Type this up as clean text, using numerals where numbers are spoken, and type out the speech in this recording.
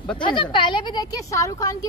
अच्छा, पहले भी देखिए शाहरुख खान की।